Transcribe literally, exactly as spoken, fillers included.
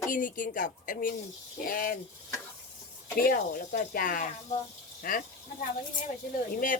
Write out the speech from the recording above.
กินนี่กินกับแอดมินพี่แอน เปรี้ยวแล้วก็จา ถามบ่ ฮะ มาถามว่าที่แม่ไปเฉลย อีแม่